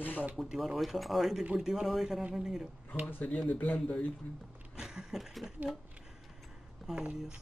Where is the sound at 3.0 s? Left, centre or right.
Left.